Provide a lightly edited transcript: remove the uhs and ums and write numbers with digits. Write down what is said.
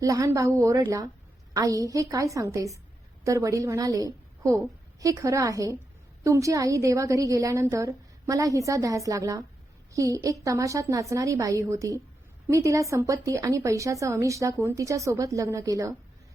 लहान भाऊ ओरडला, आई, हे काय सांगतेस? तर वडील म्हणाले, हो, हे खरं आहे. तुमची आई देवाघरी गेल्यानंतर मला हिचा ध्यास लागला. ही एक तमाशात नाचणारी बाई होती. मी तिला संपत्ती आणि पैशाचं अमिष दाखवून तिच्यासोबत लग्न केलं.